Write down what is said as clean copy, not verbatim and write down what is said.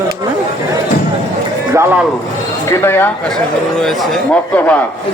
জালাল কিনাইয়া পাশে গরু রয়েছে। মোস্তফা।